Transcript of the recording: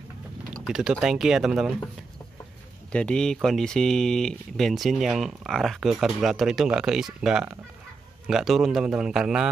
Ditutup tangki ya teman-teman. Jadi kondisi bensin yang arah ke karburator itu nggak turun teman-teman, karena